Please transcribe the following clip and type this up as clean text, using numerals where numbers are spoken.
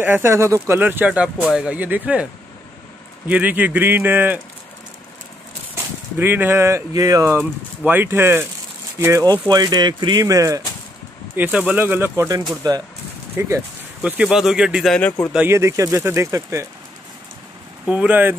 ऐसा ऐसा तो कलर चार्ट आपको आएगा। ये देख रहे हैं, ये देखिए ग्रीन है, ग्रीन है, ये वाइट है, ये ऑफ वाइट है, क्रीम है, ये सब अलग अलग कॉटन कुर्ता है, ठीक है। उसके बाद हो गया डिजाइनर कुर्ता। ये देखिए आप जैसे देख सकते हैं पूरा।